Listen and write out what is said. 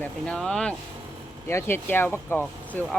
แบบพี่น้อง เดี๋ยวเช็ดแจวมะกอกซื้อเอา